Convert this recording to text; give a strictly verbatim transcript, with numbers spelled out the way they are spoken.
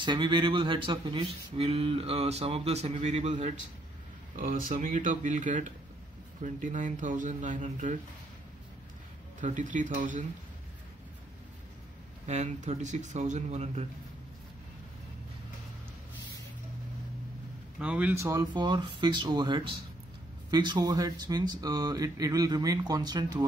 Semi-variable heads are finished. We'll uh, sum up the semi-variable heads. Uh, summing it up, we'll get twenty-nine thousand nine hundred, thirty-three thousand and thirty-six thousand one hundred. Now we'll solve for fixed overheads. Fixed overheads means uh, it, it will remain constant throughout.